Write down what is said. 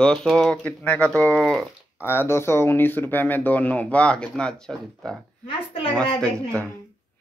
200 कितने का तो आया, 219 रुपये में दोनों। वाह कितना अच्छा जूता है, मस्त लग रहा है देखने में।